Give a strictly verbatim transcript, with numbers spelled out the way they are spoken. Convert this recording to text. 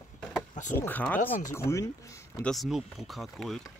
Ach so, Brokat daran sieht man. Grün und das ist nur Brokat Gold.